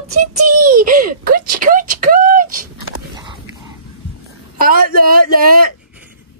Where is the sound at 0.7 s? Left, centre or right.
Right.